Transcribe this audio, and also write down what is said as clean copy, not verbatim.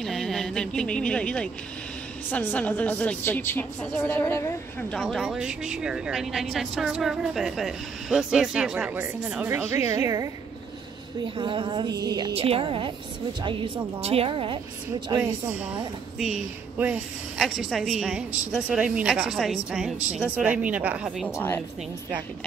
And I'm thinking maybe like some of those like cheap boxes or whatever from Dollar Tree or 99 cent store or whatever, but we'll see if that works. And then over here we have the TRX, which I use a lot. The with exercise bench. That's what I mean about having to move things. That's what I mean about having to move things back and